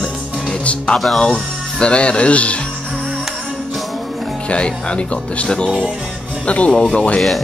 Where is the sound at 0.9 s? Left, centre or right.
Centre.